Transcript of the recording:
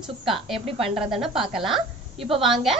சுக்கா எப்படி பண்ணுறதுன்னு பார்க்கலாம். இப்போ வாங்க.